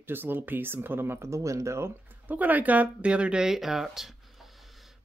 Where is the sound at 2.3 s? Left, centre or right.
Right; by 3.8 s centre.